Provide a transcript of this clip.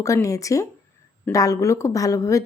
Cooker নিয়েছি। ডালগুলো খুব ভালোভাবে।